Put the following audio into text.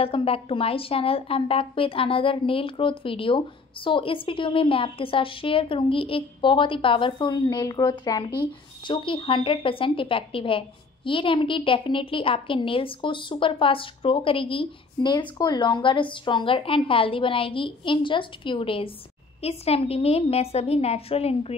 Welcome back to my channel. I am back with another nail growth video. So इस video में मैं आपके साथ शेयर करूंगी एक बहुत ही powerful nail growth remedy जो कि 100% इफेक्टिव है। ये रेमेडी डेफिनेटली आपके नेल्स को super fast grow करेगी, नेल्स को longer, stronger and healthy बनाएगी in just few days. इस रेमेडी में मैं सभी नेचुरल।